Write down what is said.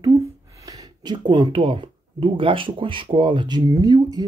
De quanto, ó? Do gasto com a escola, de R$